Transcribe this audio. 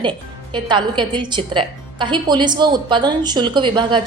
हे तालुक्यातील चित्र आहे. काही पोलीस व उत्पादन शुल्क विभागाच्या.